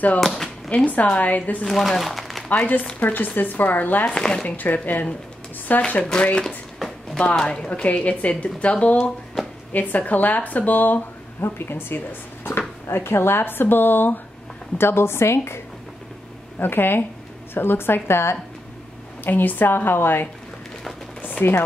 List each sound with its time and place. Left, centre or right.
0.2 s speech: centre
0.7 s speech: left
1.7 s speech: centre
2.5 s a woman's voice: left
3.0 s speech: left
4.2 s speech: centre
4.5 s speech: left
5.8 s a woman's voice: left
11.4 s a woman's voice: left
12.9 s a woman's voice: left
14.8 s a woman's voice: left
16.5 s a woman's voice: left
19.2 s a woman's voice: left
21.2 s chopping: left